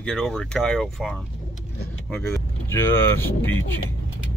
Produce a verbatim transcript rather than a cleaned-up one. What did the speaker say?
Get over to Coyote Farm. Look at that, just peachy.